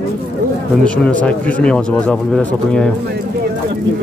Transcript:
13 million 800 ming hozir bozor pul beradi, sotilgani yo'q.